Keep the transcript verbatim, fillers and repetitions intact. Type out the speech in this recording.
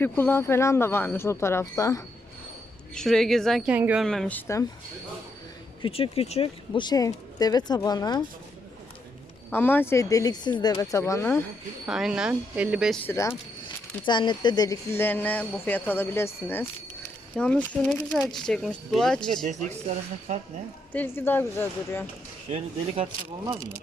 Kulağı falan da varmış o tarafta. Şuraya gezerken görmemiştim. Küçük küçük bu şey deve tabanı. Ama şey deliksiz deve tabanı. Aynen elli beş lira. İnternette deliklilerini bu fiyat alabilirsiniz. Yalnız şu ne güzel çiçekmiş. Dua Delikli ve çiçeği. Deliksiz arasındaki fark ne? Delikli daha güzel duruyor. Şöyle delik atsak olmaz mı?